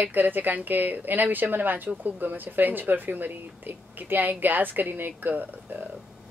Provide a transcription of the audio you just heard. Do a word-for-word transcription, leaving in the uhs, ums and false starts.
કરે છે, કારણ કે એના વિશે મને વાંચવું ખૂબ ગમે છે. ફ્રેન્ચ પરફ્યુમરી, ત્યાં એક ગેસ કરીને એક.